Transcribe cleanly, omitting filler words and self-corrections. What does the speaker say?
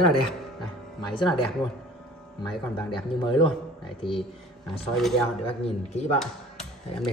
Rất là đẹp. Đây, máy rất là đẹp luôn, máy còn vàng đẹp như mới luôn. Đấy, thì soi video để bác nhìn kỹ bạn. Đấy, em để.